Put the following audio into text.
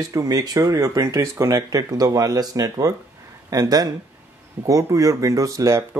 Is to make sure your printer is connected to the wireless network, and then go to your Windows laptop.